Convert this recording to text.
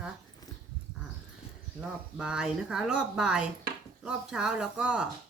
รอบบ่ายนะคะ รอบบ่าย รอบเช้าแล้วก็